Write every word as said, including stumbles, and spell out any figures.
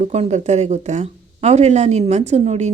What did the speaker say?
ಹುಡ್ಕೊಂಡು ಬರ್ತಾರೆ ಗೊತ್ತಾ? ಅವರೆಲ್ಲ ನಿನ್ನ ಮನಸ್ಸು ನೋಡಿ.